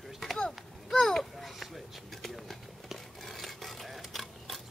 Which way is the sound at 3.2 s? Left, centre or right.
Centre.